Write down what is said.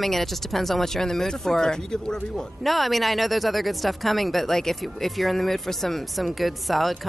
And it just depends on what you're in the mood for. It's a free country. You give it whatever you want. No, I mean, I know there's other good stuff coming, but like if you're in the mood for some good solid